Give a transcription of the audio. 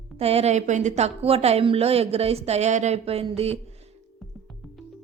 తయారైపోయింది. తక్కువ టైంలో ఎగ్ రైస్ తయారైపోయింది.